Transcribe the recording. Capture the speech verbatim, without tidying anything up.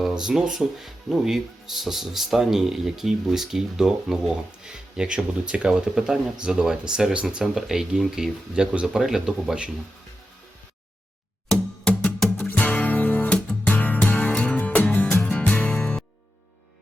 Зносу, ну і в стані, який близький до нового. Якщо будуть цікавити питання, задавайте. Сервісний центр A-Game Київ. Дякую за перегляд, до побачення.